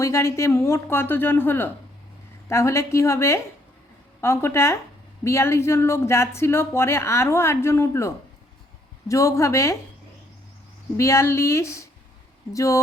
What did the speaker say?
ওই গাড়িতে মোট কতজন হলো? তাহলে কি হবে অঙ্কটা? 42 জন লোক যাচ্ছিল, পরে আরও 8 জন উঠলো, যোগ হবে 42 যোগ।